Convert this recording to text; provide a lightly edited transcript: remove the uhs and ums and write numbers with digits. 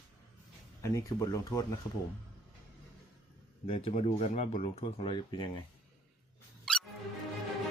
อันนี้คือบทลงโทษนะครับผม เดี๋ยวจะมาดูกันว่าบทลงโทษของเราจะเป็นยังไง